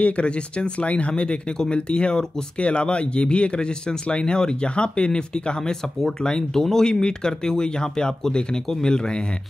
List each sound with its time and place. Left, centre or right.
0.0 s speech: left
5.7 s speech: centre